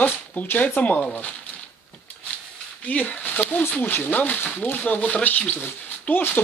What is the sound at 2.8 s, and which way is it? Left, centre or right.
Speech, left.